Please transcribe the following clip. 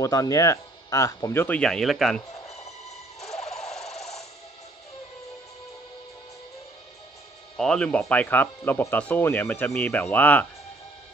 ตอนเนี้ยอ่ะผมยกตัวอย่างนี้แล้วกัน อ๋อลืมบอกไปครับ ระบบต่อสู้เนี่ยมันจะมีแบบว่า